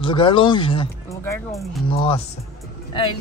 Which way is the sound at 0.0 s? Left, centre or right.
Centre.